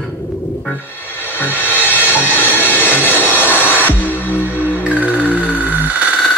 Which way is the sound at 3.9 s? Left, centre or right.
Left.